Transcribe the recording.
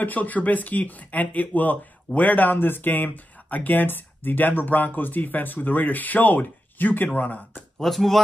Mitchell Trubisky, and it will wear down this game against the Denver Broncos defense, who the Raiders showed you can run on. Let's move on.